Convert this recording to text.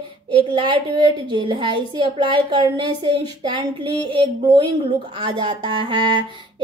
एक light weight jail है। इसे अप्लाई करने से इंस्टेंटली एक ग्लोइंग लुक आ जाता है।